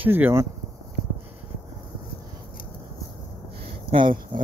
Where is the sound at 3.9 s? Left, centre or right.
Right.